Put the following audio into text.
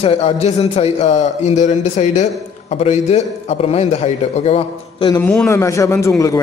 Adjacent இந்த ரெண்டு side, அப்புறம் இது, அப்புறமா இந்த ஹைட்டு. ஓகேவா? ஸோ இந்த மூணு மெஷர்மெண்ட்ஸ் உங்களுக்கு.